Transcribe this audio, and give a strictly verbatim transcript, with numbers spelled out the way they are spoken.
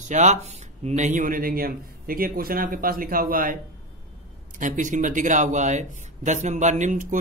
समस्या नहीं होने देंगे हम। देखिए क्वेश्चन आपके पास लिखा हुआ है, आपकी स्क्रीन पर दिख रहा हुआ है। दस नंबर, निम्न को।